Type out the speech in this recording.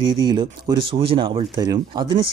രീതിയിൽ ഒരു സൂചന അവൾ തരും. അതിന്.